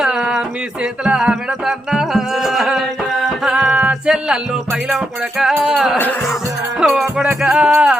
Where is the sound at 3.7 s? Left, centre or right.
Right.